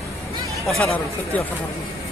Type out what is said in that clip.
অসাধারণ, সত্যি অসাধারণ।